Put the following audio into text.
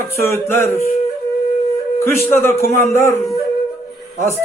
Söğütler. Kışlada kumandar.